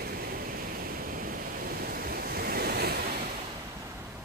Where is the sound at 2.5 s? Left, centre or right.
Right.